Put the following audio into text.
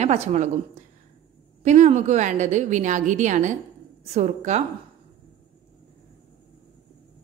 പച്ചമുളകും. പിന്നെ നമുക്ക് വേണ്ടത് വിനാഗിരിയാണ്, സുർക്ക.